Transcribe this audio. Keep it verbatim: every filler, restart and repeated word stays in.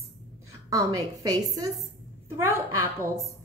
I'll make faces, throw apples,